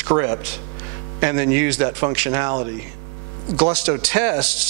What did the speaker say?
Script and then use that functionality. Glusto tests